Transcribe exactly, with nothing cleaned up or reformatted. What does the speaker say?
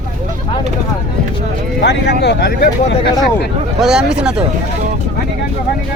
পরে আমি না তো।